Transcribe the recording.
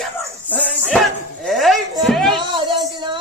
ఏయ్! అదేంటినా?